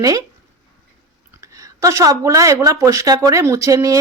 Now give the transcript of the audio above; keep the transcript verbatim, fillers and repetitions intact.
নেই। তো সবগুলা এগুলা পরিষ্কার করে মুছে নিয়ে।